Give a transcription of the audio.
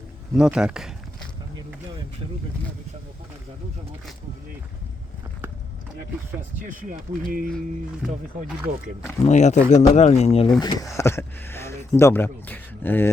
No tak. Tam nie lubiałem przeróbek w nowych samochodach za dużo, bo to później jakiś czas cieszy, a później to wychodzi bokiem. No ja to generalnie nie lubię, ale Ale Dobra. robić, no.